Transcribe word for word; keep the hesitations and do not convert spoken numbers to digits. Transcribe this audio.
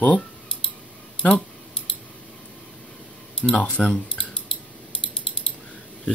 But nope, nothing.